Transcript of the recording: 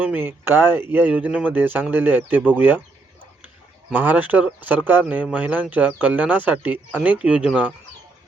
मी काय या योजनेमध्ये सांगलेले आहे ते बघूया. महाराष्ट्र सरकारने महिलांच्या कल्याणासाठी अनेक योजना.